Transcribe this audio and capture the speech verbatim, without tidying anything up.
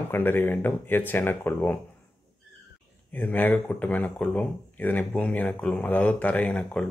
கண்டறிய வேண்டும். எச் என கொள்வோம். இது மேகக்கூட்டம் என கொள்வோம். இதனை பூமி என கொள்வோம், அதாவது தரை என கொள்வோம்.